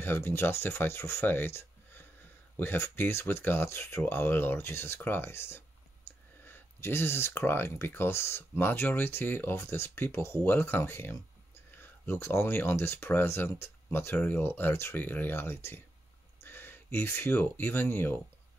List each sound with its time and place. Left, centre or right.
0.0 s speech: left